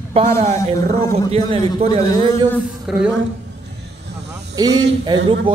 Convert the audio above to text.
Para el rojo tiene victoria de ellos, creo yo. Y el grupo